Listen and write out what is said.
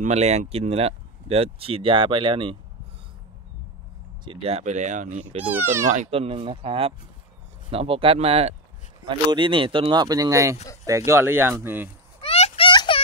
แมลงกินแล้ว เดี๋ยวฉีดยาไปแล้วนี่ ฉีดยาไปแล้วนี่ไปดูต้นเงาะอีกต้นหนึ่งนะครับ น้องโฟกัสมาดูดินี่ ต้นเงาะเป็นยังไง แตกยอดหรือยังนี่